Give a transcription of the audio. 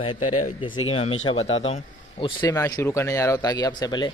बेहतर है, जैसे कि मैं हमेशा बताता हूँ, उससे मैं आज शुरू करने जा रहा हूँ ताकि आपसे पहले।